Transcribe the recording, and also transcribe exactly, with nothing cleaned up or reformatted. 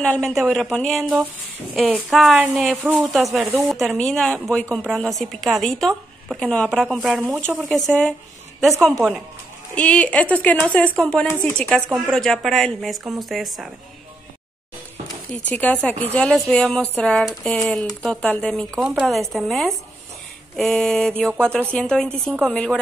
Finalmente voy reponiendo eh, carne, frutas, verduras. Termina, voy comprando así picadito, porque no da para comprar mucho porque se descompone. Y estos que no se descomponen, sí, chicas, compro ya para el mes, como ustedes saben. Y chicas, aquí ya les voy a mostrar el total de mi compra de este mes. Eh, dio cuatrocientos veinticinco mil.